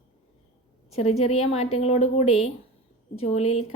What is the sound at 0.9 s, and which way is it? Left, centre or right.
A woman's voice, left.